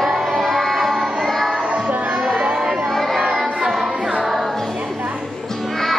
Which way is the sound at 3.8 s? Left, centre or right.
Right.